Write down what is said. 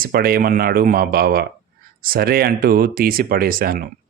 పడేయమన్నాడు మా బావ. సరే అంటూ తీసి పడేశాను.